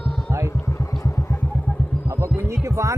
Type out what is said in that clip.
Hi. അപ്പൊ കുഞ്ഞിക്ക് fan.